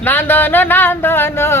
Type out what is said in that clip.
नांदन नांदन.